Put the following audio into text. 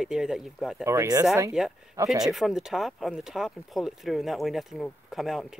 There that you've got that big sack. Thing? Yeah. Okay. Pinch it from the top, on the top, and pull it through, and that way nothing will come out and